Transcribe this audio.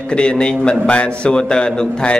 គ្រានេះមិនបានសួរទៅអនុថេរ។